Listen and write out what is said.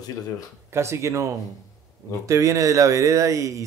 Casi que no. Usted viene de la vereda y